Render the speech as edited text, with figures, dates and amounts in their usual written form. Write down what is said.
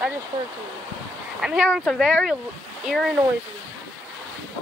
I just heard something. I'm hearing some very eerie noises.